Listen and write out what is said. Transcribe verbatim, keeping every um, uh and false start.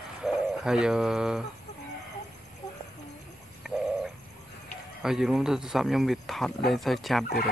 ហើយអឺហើយយល់ទៅទូរស័ព្ទខ្ញុំវាថតលែងសូវចាប់ទៀត។